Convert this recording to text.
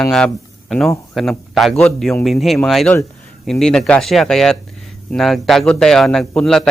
Ano, kanang tagod yung binhi, mga idol. Hindi nagkasya kaya nagtagod tayo, nagpunla.